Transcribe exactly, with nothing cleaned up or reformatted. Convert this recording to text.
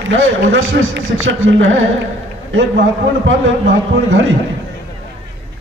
नए ओजस्वी शिक्षक मिल रहे हैं। एक महत्वपूर्ण पल, एक महत्वपूर्ण घड़ी।